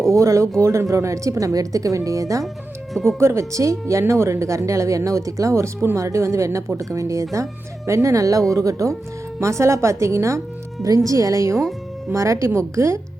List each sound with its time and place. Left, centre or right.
0.1 s speech: right
2.9 s speech: centre
3.2 s a woman's voice: right